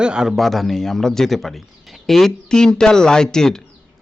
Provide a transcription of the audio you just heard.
আর বাধা নেই, আমরা যেতে পারি। এই তিনটা লাইটের।